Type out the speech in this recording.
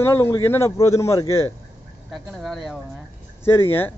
அதனால் உங்களுக்கு என்னென்ன பிரயோஜனமாக இருக்குது? டக்குன்னு வேலையாகுங்க. சரிங்க.